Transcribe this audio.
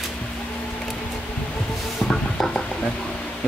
Đây.